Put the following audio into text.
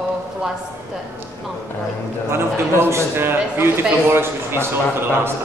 Last, no, One of the most beautiful works which we saw for the last.